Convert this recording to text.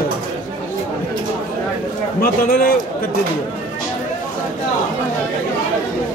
মাথাটা কাটিয়ে দিও।